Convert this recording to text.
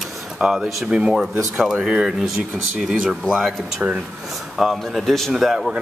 They should be more of this color here, and as you can see, these are black and turned. In addition to that, we're going